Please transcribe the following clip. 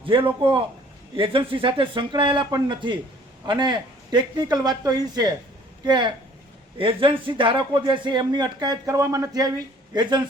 જે લોકો એજન્સી સાથે સંકળાયેલા પણ નથી. અને ટેકનિકલ વાત તો એ છે કે એજન્સી ધારકો જે છે એમની અટકાયત કરવામાં નથી આવી. એજન્સી.